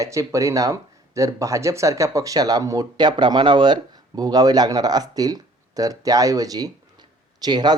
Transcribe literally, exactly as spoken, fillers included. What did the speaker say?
याचे परिणाम जर भाजपसारख्या पक्षाला मोठ्या प्रमाणावर भोगावे लागणार असतील, तर त्याऐवजी चेहरा.